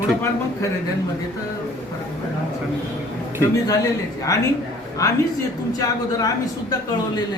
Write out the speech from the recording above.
थोडंफार मग खरेद्यांमध्ये तर फरक कमी झालेलेच आहे. आणि आम्हीच हे तुमच्या अगोदर आम्ही सुद्धा कळवलेले.